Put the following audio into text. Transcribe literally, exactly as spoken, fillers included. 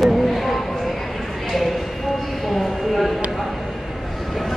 Gate forty-four B.